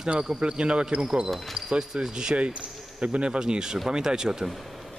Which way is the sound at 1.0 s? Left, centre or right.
Right.